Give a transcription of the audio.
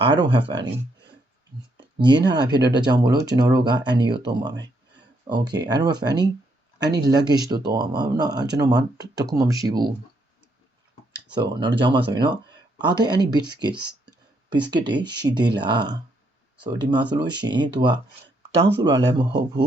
I don't have any. ငြင်းထားတာဖြစ်တဲ့အတွက်ကြောင့်မို့လို့ကျွန်တော်တို့က any ကိုသုံးပါမယ်။ Okay, I don't have any luggage လို့သုံးရမှာနော်ကျွန်တော်မှတခုမှမရှိဘူး။ So နောက်တစ်ကြောင်းမှာဆိုရင်တော့ Are there any biscuits? Biscuit တွေရှိသေးလား။ So ဒီမှာဆိုလို့ရှိရင် သူကတောင်းဆိုတာလည်းမဟုတ်ဘူး။